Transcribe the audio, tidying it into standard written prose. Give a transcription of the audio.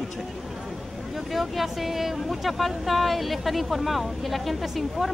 Yo creo que hace mucha falta el estar informado, que la gente se informe.